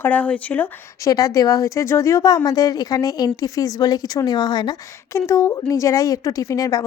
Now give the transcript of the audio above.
করা হয়েছিল সেটা দেওয়া হয়েছে। যদিও বা আমাদের এখানে এন্ট্রি ফিস বলে কিছু নেওয়া হয় না, কিন্তু নিজেরাই একটু টিফিনের ব্যবস্থা।